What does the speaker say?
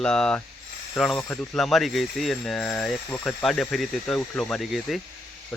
ત્રણ વખત ઉથલા મારી ગઈ હતી અને એક વખત પાડે ફરી હતી તોય ઉથલો મારી ગઈ હતી.